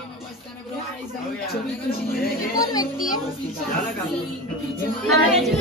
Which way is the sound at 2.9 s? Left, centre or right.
Left.